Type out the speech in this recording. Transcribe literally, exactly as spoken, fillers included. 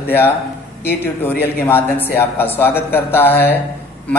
अयोध्या ई tutorial के माध्यम से आपका स्वागत करता है।